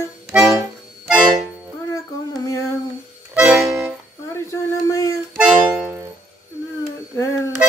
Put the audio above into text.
Ahora como mi amo. Ahora soy la mía.